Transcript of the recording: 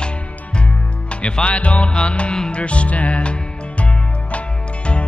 If I don't understand.